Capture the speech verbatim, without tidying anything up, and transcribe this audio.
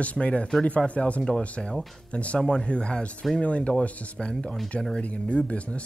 Just made a thirty-five thousand dollar sale and someone who has three million dollars to spend on generating a new business.